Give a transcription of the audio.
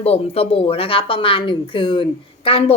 บ่มสบู่นะคะ ประมาณ 1 คืน การบ่ม